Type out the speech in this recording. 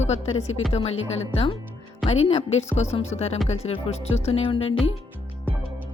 కొత్త రెసిపీతో మళ్ళీ కలుద్దాం. మరిన్ని అప్డేట్స్ కోసం సుధారాం కల్చరల్ ఫుడ్స్ చూస్తూనే ఉండండి.